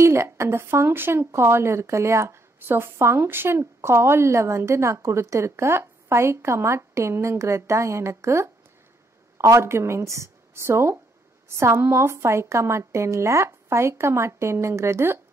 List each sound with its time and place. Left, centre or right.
0.0 s a woman's voice: right